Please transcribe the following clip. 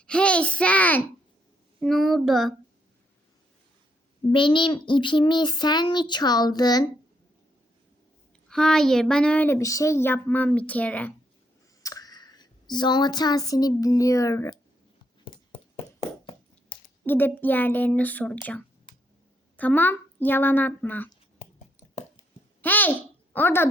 Hey sen! Ne oldu? Benim ipimi sen mi çaldın? Hayır, ben öyle bir şey yapmam bir kere. Zaten seni biliyorum. Gidip diğerlerine soracağım. Tamam, yalan atma. Hey, orada.